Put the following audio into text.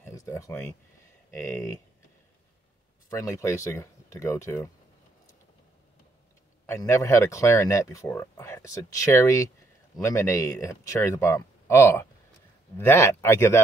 It's definitely a friendly place to go to. I never had a Claranet before. It's a cherry lemonade. Cherry at the bottom. Oh, that, I give that